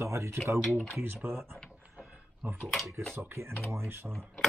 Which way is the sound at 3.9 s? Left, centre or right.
Right.